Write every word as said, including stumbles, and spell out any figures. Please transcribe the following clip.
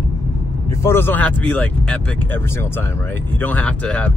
Your photos don't have to be like epic every single time, right? You don't have to have